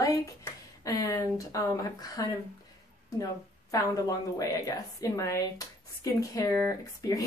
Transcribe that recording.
Like, and I've kind of, you know, found along the way, I guess, in my skincare experience.